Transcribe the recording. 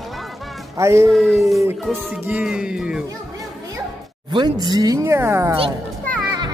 Aê, conseguiu! Viu? Vandinha!